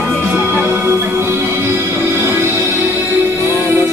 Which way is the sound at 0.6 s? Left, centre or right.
Right.